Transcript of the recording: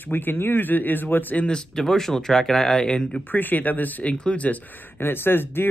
We can use is what's in this devotional tract, and I appreciate that this includes this. And it says,